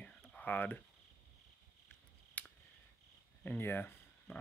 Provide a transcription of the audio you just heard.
odd. And yeah,